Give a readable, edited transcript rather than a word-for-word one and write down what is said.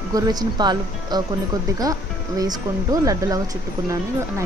గోరువెచ్చని పాలు కొన్ని కొద్దిగా వేసుకుంటూ లడ్డులాగా చుట్టుకున్నాను.